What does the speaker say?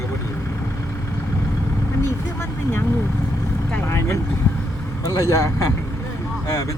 ก็บ่ดี อันนี้คือมันเป็นหยังลูกไก่ มันระยะห่าง เออเป็น